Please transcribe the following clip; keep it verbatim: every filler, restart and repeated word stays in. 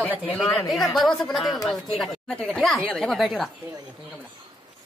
ठीक है भरोसा बोला तो ठीक है मैं ठीक है ठीक है बैठी रहा। ठीक है।